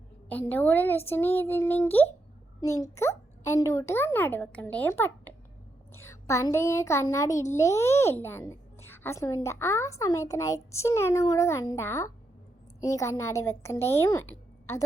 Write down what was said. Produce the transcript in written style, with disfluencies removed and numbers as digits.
എന്റെ കൂടെ ലിസൺ ചെയ്തില്ലെങ്കിൽ നിങ്ങൾക്ക് എന്റെ കൂട്ട് കണ്ണാടി വെക്കണ്ടേ പട്ട്. പണ്ട് ഞാൻ കണ്ണാടി ഇല്ലേ ഇല്ലാന്ന്. ആ സമയത്തിന് അച്ഛനും കൂടെ കണ്ടാ ഇനി കണ്ണാടി വെക്കണ്ടേയും വേണം. അത്.